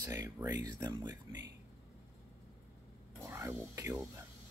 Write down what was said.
Say, raise them with me, or I will kill them.